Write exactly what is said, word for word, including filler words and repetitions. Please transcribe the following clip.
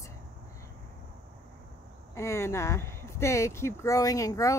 And uh, if they keep growing and growing,